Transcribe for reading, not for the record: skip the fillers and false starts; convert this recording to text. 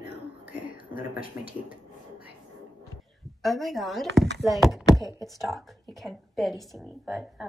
Now, okay, I'm gonna brush my teeth. Bye. Oh my god, like, okay, it's dark. You can barely see me, but.